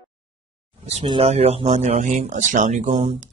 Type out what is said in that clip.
Bismillahirrahmanirrahim. Assalamu alaikum.